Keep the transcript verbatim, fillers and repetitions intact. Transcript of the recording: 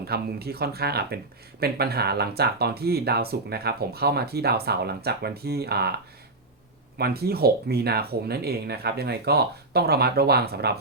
ทำมุมที่ค่อนข้างอ่ะเป็นเป็นปัญหาหลังจากตอนที่ดาวศุกร์นะครับผมเข้ามาที่ดาวเสาร์หลังจากวันที่อ่า วันที่ หก มีนาคมนั่นเองนะครับ ยังไงก็ต้องระมัดระวังสำหรับ